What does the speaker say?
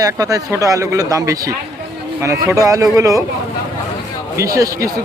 এক কথায় ছোট আলুগুলোর দাম বেশি, মানে ছোট আলুগুলো বিশেষ কিছু।